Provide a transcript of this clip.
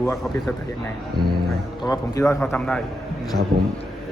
ว่าเขาเป็นสไตล์ยังไงใช่ครับเพราะว่าผมคิดว่าเขาทำได้ ครับผม